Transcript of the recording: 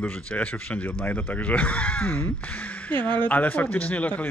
Do życia. Ja się wszędzie odnajdę, także. Nie, no ale, Ale faktycznie tak.